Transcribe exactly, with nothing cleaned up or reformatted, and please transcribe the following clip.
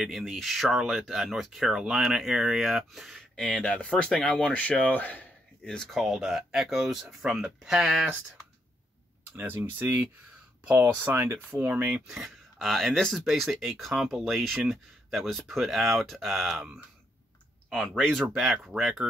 In the Charlotte, uh, North Carolina area. And uh, the first thing I want to show is called uh, Echoes from the Past. And as you can see, Paul signed it for me. Uh, and this is basically a compilation that was put out um, on Razorback Records.